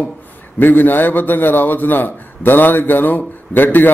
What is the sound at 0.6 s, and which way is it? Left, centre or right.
A man's voice, left.